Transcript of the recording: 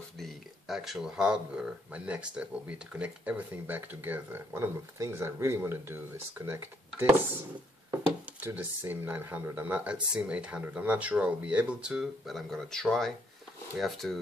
The actual hardware, my next step will be to connect everything back together. One of the things I really want to do is connect this to the SIM900. I'm not at SIM800. I'm not sure I'll be able to, but I'm gonna try. We have to